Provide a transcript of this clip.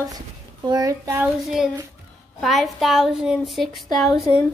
4,000, 5,000, 6,000.